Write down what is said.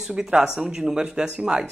Subtração de números decimais.